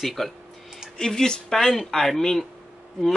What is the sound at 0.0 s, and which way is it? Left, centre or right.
Speech, centre.